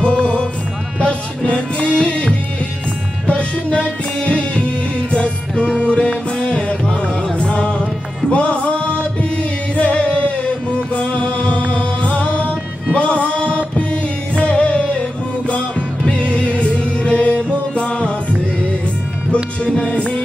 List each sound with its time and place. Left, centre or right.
0.0 s music: left
8.3 s chant: left
11.0 s music: left
19.9 s music: left